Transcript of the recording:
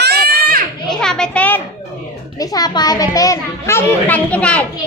นิชาไปเต้น นิชาไปเต้น ให้พี่ปันก็ได้